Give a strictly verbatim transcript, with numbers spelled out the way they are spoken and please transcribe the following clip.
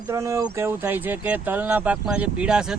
મિત્રોનું એવું કહેવું થાય છે કે તલના પાકમાં જે પીળાશ.